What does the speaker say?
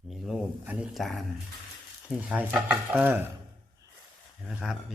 มีรูปอนิจจาที่ใช้สติ๊กเกอร์ เห็นไหมครับ